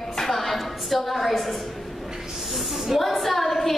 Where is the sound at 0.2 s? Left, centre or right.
Centre.